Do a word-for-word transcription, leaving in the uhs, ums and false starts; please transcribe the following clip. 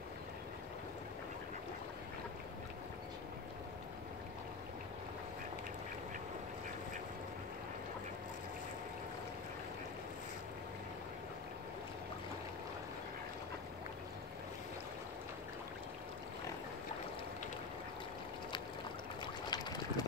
(no speech)